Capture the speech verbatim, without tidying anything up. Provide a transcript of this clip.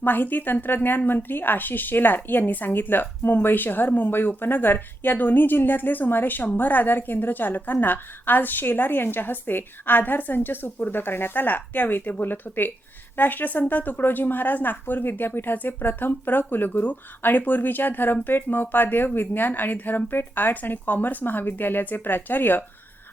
माहिती तंत्रज्ञान मंत्री आशिष शेलार यांनी सांगितलं. मुंबई शहर, मुंबई उपनगर या दोन्ही जिल्ह्यातले सुमारे शंभर आधार केंद्र चालकांना आज शेलार यांच्या हस्ते आधार संच सुपूर्द करण्यात आला, त्यावेळी ते बोलत होते. राष्ट्रसंत तुकडोजी महाराज नागपूर विद्यापीठाचे प्रथम प्रकुलगुरू आणि पूर्वीच्या धरमपेठ म पा देव विज्ञान आणि धरमपेठ आर्ट्स आणि कॉमर्स महाविद्यालयाचे प्राचार्य.